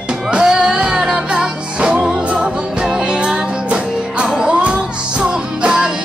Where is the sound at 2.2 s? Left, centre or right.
Right.